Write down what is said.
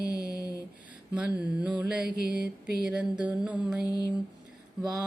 மண்ணுலகிற் பிறந்து நும்மை.